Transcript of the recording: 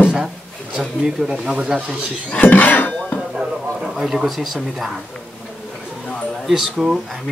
साथ जन्मिएको एउटा नवजात चाहिँ शिशु अहिलेको चाहिँ संविधान यसको हामी।